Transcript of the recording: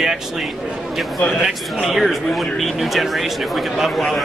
Actually, if for the next 20 years we wouldn't need new generation if we could level out.